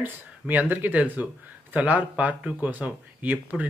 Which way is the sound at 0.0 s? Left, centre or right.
Right.